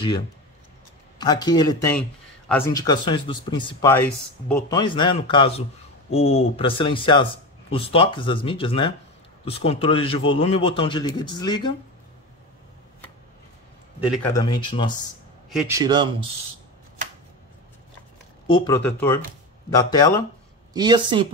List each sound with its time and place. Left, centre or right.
1.1 s speech: centre
14.0 s speech: centre
14.3 s speech: centre
15.5 s speech: centre
18.5 s speech: centre
20.7 s speech: centre